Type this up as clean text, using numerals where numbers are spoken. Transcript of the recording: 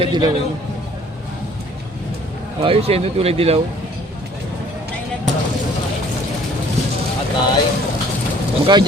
Dilaw. Ayos eh, no, tulay dilaw. Atay. Magkano?